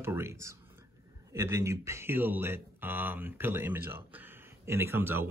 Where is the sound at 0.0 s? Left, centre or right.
Centre.